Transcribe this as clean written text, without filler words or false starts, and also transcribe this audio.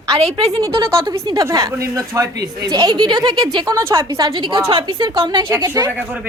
আর এই প্রাইসে নিতে হলে কত পিস নিতে হবে? সর্বনিম্ন 6 পিস। এই ভিডিও থেকে যে কোনো 6 পিস। আর যদি কেউ 6 পিসের কম নেয় সেক্ষেত্রে 100 টাকা করে।